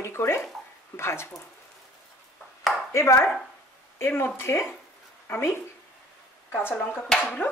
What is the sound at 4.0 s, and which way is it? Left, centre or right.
Speech, left.